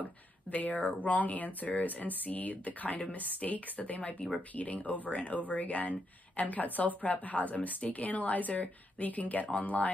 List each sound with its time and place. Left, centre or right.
0.0 s a woman's voice: left